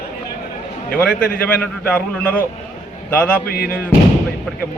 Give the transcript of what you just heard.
ఎవరైతే నిజమైనటువంటి అర్హులు ఉన్నారో దాదాపు ఈ నియోజకవర్గంలో ఇప్పటికే.